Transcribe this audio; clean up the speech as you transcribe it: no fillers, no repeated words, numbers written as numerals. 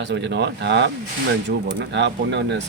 အဲဆိုကျွန်တော်ဒါမှန်ကြိုးပေါ့နော်ဒါအပေါ်နဲ့နဲ့